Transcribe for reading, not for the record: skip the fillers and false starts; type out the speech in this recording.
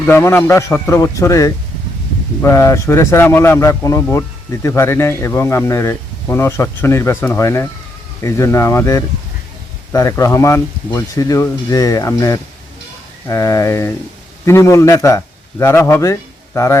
যেমন আমরা 17 বছরে স্বৈরাচার আমলে আমরা কোনো ভোট দিতে পারি না এবং আপনার কোনো স্বচ্ছ নির্বাচন হয় না। এই জন্য আমাদের তারেক রহমান বলছিল যে আপনার তৃণমূল নেতা যারা হবে তারা।